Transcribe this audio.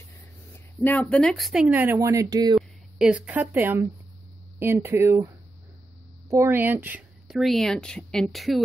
Now, the next thing that I want to do is cut them into 4-inch, 3-inch, and 2